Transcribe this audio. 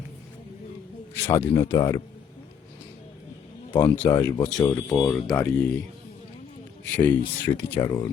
স্বাধীনতার 50 বছর পর দাঁড়িয়ে সেই স্মৃতিচারণ।